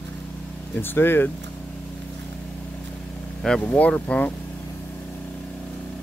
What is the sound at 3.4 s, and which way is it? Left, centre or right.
Speech, centre.